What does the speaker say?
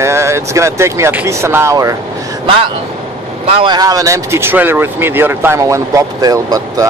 It's gonna take me at least an hour. Now I have an empty trailer with me. The other time I went bobtail, but